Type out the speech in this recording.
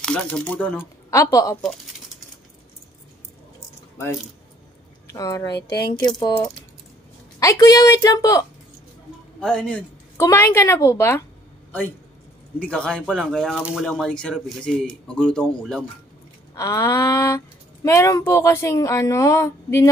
Hanggang 10 to, no? Opo, opo. Bayad. Alright, thank you po. Ay, kuya, wait lang po. Ay, ano yun? Kumain ka na po ba? Ay, hindi, kakain pa lang. Kaya nga bumuli ako Magic Sarap eh, kasi magluluto akong ulam. Ah, meron po kasing ano,